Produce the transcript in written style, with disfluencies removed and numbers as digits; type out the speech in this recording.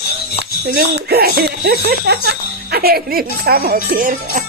Lung ai. Ai, rim kham hau te.